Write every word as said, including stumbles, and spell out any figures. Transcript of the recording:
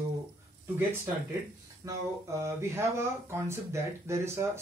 So to get started, now uh, we have a concept that there is a